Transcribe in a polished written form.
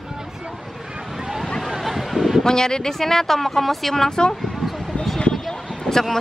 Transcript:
Mau nyari di sini atau mau ke museum langsung? Langsung ke museum aja lah. Langsung ke